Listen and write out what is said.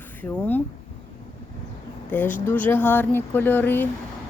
Парфюм. Теж дуже гарні кольори.